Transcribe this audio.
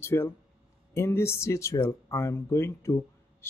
In this tutorial, I am going to